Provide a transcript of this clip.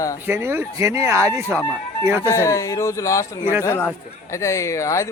శని, ఆది, సోమ. ఈ రోజు శని. ఈ రోజు లాస్ట్. ఈ రోజు లాస్ట్. అయితే ఆది.